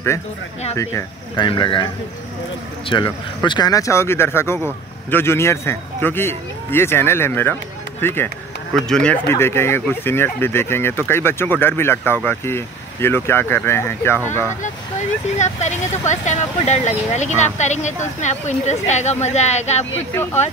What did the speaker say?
पे ठीक है, टाइम लगा है। चलो, कुछ कहना चाहोगी दर्शकों को जो जूनियर्स हैं, क्योंकि ये चैनल है मेरा, ठीक है, कुछ जूनियर्स भी देखेंगे, कुछ सीनियर्स भी देखेंगे, तो कई बच्चों को डर भी लगता होगा कि ये लोग क्या कर रहे हैं, क्या होगा। मतलब कोई भी चीज़ आप करेंगे तो फर्स्ट टाइम आपको डर लगेगा, लेकिन आप करेंगे तो उसमें आपको इंटरेस्ट आएगा, मज़ा आएगा, आप खुद को और।